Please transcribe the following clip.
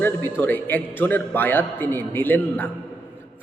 ভিতরে একজনের বায়াত তিনি নিলেন না।